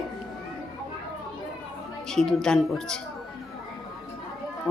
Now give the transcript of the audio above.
সিঁদুর দান করছে।